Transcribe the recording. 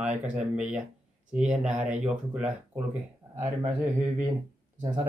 Aikaisemmin ja siihen nähden juoksu kyllä kulki äärimmäisen hyvin. Sen